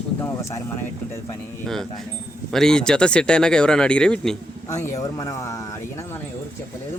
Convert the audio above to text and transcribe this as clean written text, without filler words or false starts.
చూద్దాం ఒకసారి మనం ఎట్టుంటుంది పని, ఏం కథ అని. మరి ఈ జత సెట్ అయినాక ఎవరైనా అడిగిరే వీటిని? ఎవరు మనం అడిగినా మనం ఎవరికి చెప్పలేదు.